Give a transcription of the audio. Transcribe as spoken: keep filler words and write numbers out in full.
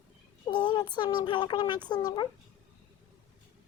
দিয়ে হচ্ছে আমি ভালো করে মাখিয়ে নেব।